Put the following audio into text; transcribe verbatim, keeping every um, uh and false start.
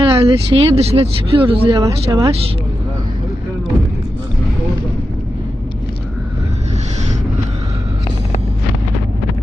Herhalde şehir dışına çıkıyoruz yavaş yavaş.